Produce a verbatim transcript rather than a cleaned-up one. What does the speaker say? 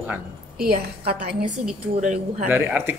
Iya, katanya sih gitu dari Wuhan. Dari artikel.